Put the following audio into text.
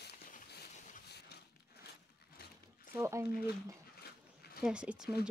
So I'm with, yes, it's my.